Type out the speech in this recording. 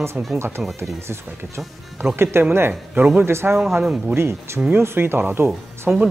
성분 같은 것들이 있을 수가 있겠죠. 그렇기 때문에 여러분들이 사용하는 물이 증류수이더라도 성분